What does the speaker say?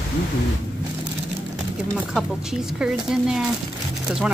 Give them a couple cheese curds in there because we're not.